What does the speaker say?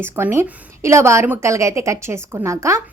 తీసుకొని ఇలా బారు ముక్కలుగా అయితే కట్ చేసుకున్నాక.